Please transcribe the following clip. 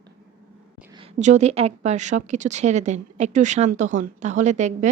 যদি একবার সব কিছু ছেড়ে দেন, একটু শান্ত হন, তাহলে দেখবেন।